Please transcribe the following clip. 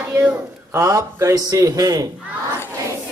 आप कैसे हैं?